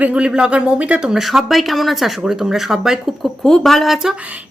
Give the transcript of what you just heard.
Bengali blogger Moumita. তোমরা সবাই কেমন আছো? আশা করি তোমরা সবাই খুব খুব খুব ভালো আছো।